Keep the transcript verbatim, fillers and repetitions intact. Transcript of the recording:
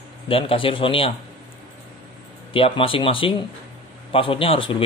Dan kasir Sonia. Tiap masing-masing passwordnya harus berbeda.